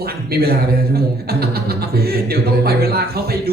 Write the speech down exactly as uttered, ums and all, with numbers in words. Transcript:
มีเวลาไหมฮะชั่วโมงชั่วโมงผมคุย เดี๋ยวต้องปล่อยเวลาเขาไปดู